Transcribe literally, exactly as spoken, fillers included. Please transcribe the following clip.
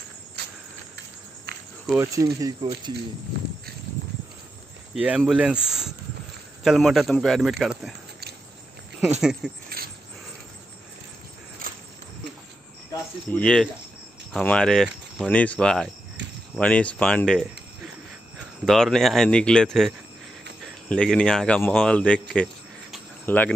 Coaching ही coaching. ये ambulance, चल मोटा तुमको एडमिट करते हैं। ये हमारे मनीष भाई, मनीष पांडे दौड़ने आए निकले थे, लेकिन यहाँ का माहौल देख के लग।